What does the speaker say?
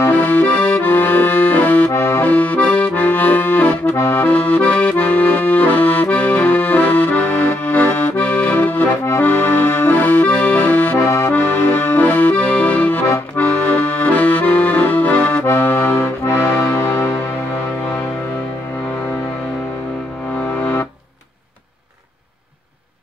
(no speech)